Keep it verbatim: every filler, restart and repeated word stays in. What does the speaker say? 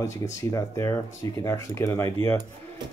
You can see that there, so you can actually get an idea.